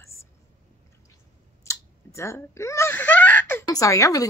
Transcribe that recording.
Duh. I'm sorry, I really.